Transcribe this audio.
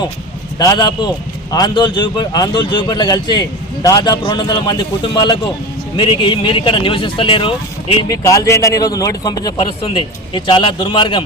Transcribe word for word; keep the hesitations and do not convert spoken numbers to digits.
దాదాపు ఆందోళన జూప ఆందోళన జూపేటలో కలిసి దాదాపు రెండు వందల మంది కుటుంబాలకు మీరు ఇక- మీరు ఇక్కడ నివసిస్తలేరు, ఈ మీరు కాల్ చేయండి అని ఈరోజు నోటీస్ పంపించే పరిస్థితి ఉంది. ఇది చాలా దుర్మార్గం.